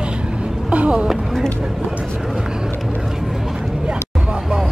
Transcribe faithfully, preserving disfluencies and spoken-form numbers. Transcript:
Oh.